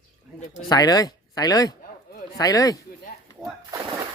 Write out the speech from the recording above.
ใส่เลย ใส่เลย ใส่เลย